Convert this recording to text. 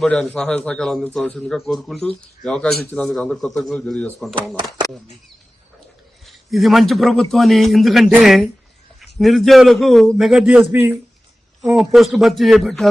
ఆయన సహాయ సహకారాలు అందించవలసిందిగా కోరుకుంటూ ఈ అవకాశం ఇచ్చినందుకు అందరికీ కృతజ్ఞతలు తెలియజేసుకుంటా ఉన్నాను. ఇది మంచి ప్రభుత్వం అని, ఎందుకంటే నిరుద్యోగులకు mega DSP post భర్తీ చేపట్టారు.